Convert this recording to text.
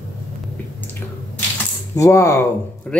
Wow.